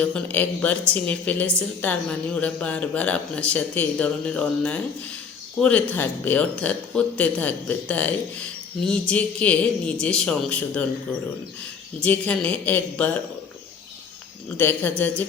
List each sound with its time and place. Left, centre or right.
0.0 s speech: centre
11.9 s speech: centre
14.6 s speech: centre